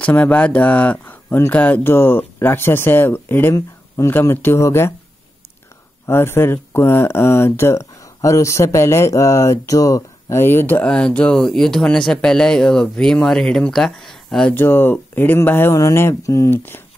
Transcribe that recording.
समय बाद उनका जो राक्षस है हिडिंब, उनका मृत्यु हो गया। और फिर और उससे पहले जो युद्ध होने से पहले भीम और हिडिंब का जो हिडिंबा है उन्होंने।